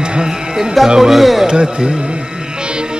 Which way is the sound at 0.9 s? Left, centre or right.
Centre.